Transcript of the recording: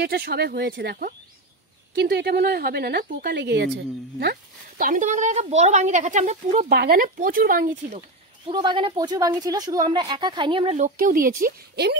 এটা সবে হয়েছে দেখো, কিন্তু এটা মনে হয় হবে না, না পোকা লেগে গেছে না। তো আমি তোমাকে একটা বড় বাঙ্গি দেখাচ্ছি। আমরা পুরো বাগানে প্রচুর বাঙ্গি ছিল, পুরো বাগানে প্রচুর বাঙ্গি ছিল, শুধু আমরা একা খাইনি, আমরা লোককেও দিয়েছি। এমনি।